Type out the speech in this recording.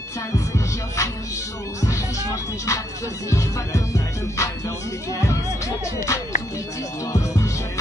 Tanze ich auf ihrem Schoß. Ich mach mich nackt für sie, ich wackel mit dem Backen. Siehst du, wie es klatschen, klatschen, siehst du es nicht?